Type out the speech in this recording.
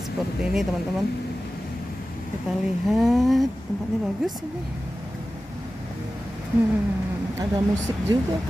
Seperti ini teman-teman. Kita lihat tempatnya bagus ini. Ada musik juga.